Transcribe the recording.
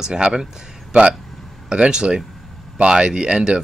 What's going to happen. But eventually, by the end of